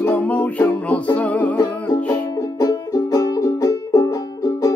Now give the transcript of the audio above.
Slow motion or such.